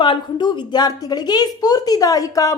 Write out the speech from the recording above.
ಪಾಲ್ಗೊಂಡು ವಿದ್ಯಾರ್ಥಿಗಳಿಗೆ ಸ್ಫೂರ್ತಿದಾಯಕ.